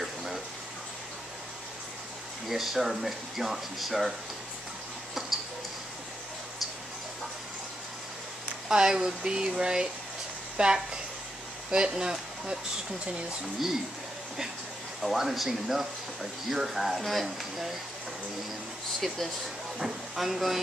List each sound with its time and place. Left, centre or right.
0.0 s a sound: centre
2.4 s speech: centre
8.6 s speech: centre
15.0 s speech: centre
18.9 s speech: centre